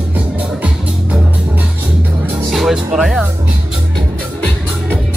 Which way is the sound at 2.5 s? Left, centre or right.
Centre.